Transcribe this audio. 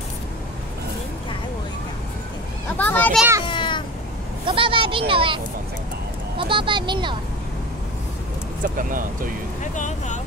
點解會咁嘅？個包包喺邊啊？個包包喺邊度啊？個包包喺邊度啊？執緊啊，最遠。喺港口。